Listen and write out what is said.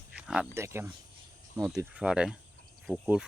আর দেখেন নদীর পাড়ে পুকুর।